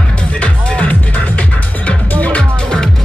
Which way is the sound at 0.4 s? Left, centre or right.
Left.